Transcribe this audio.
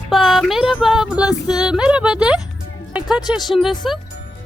Merhaba ablası. Merhaba de. Kaç yaşındasın?